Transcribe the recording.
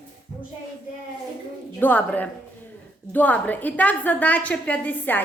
Уже йде. Добре. Добре. І так, задача 50.